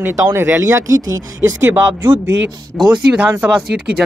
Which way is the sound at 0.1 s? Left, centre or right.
Right.